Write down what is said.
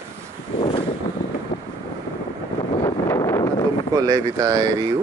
Ατομικό λέβητα αερίου.